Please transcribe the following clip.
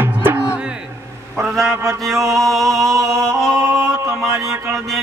પ્રજાપતિઓ, તમારી કળદેવી.